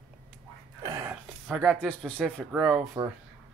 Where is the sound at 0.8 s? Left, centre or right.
Centre.